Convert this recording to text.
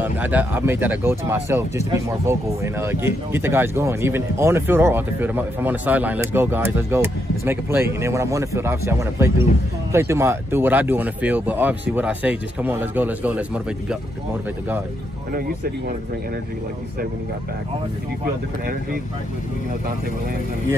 I made that a goal to myself just to be more vocal and get the guys going, even on the field or off the field. If I'm on the sideline, let's go, guys, let's go, let's make a play. And then when I'm on the field, obviously I want to play through what I do on the field. But obviously what I say, just come on, let's go, let's go, let's motivate the guys. I know you said you wanted to bring energy, like you said when you got back. Did you feel different energy with Donte Williams? And Yeah.